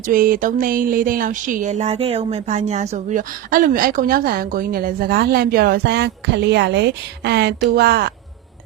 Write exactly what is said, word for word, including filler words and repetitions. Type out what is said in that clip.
ကြွေသုံးသိန်းလေးသိန်းလောက်ရှိတယ်လာခဲ့အောင်မယ်ဘာညာဆိုပြီးတော့အဲ့လိုမျိုးအဲ့ကုန်ခြောက်ဆိုင်ကိုကြီးနဲ့လည်းစကားလှမ်းပြောတော့ဆိုင်ကခလေးကလည်းအဲသူက။